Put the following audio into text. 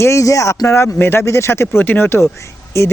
এই যে আপনারা মেধাবীদের সাথে প্রতিনিয়ত।